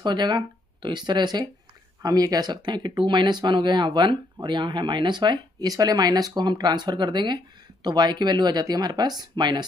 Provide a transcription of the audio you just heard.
हो जाएगा। तो इस तरह से हम ये कह सकते हैं कि 2 माइनस 1 हो गया यहाँ 1 और यहाँ है माइनस वाई। इस वाले माइनस को हम ट्रांसफ़र कर देंगे तो y की वैल्यू आ जाती है हमारे पास माइनस।